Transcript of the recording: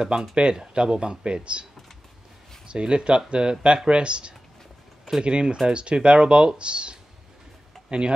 A bunk bed, double bunk beds. So you lift up the backrest, click it in with those two barrel bolts, and you